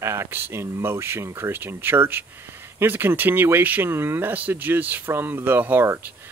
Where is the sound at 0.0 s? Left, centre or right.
Right.